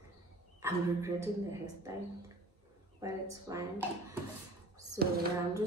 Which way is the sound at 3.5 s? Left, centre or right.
Centre.